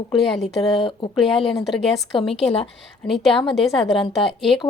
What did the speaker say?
उकळी आली तर उकळी आल्यानंतर गॅस कमी केला आणि त्यामध्ये साधारणतः एक